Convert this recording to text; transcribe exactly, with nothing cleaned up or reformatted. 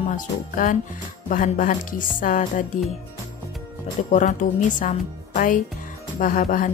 Masukkan bahan-bahan kisar tadi. Lepas tu korang tumis sampai bahan-bahan.